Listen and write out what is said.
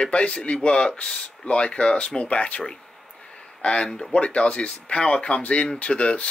It basically works like a small battery, and what it does is power comes into the